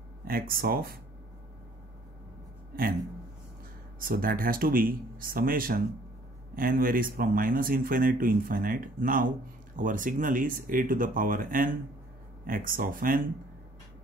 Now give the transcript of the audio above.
X of n. So that has to be summation n varies from minus infinite to infinite. Now our signal is a to the power n x of n.